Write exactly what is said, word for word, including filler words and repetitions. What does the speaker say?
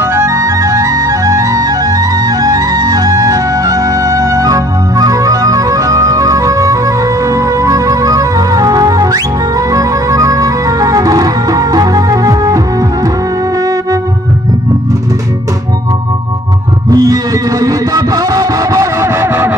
ଇଏ ଚଇତ।